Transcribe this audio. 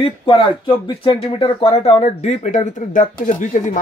Deep কড়াই 24 centimetre কড়াইটা অনেক ডিপ, এটার ভিতরে 1.5 থেকে 2 কেজি।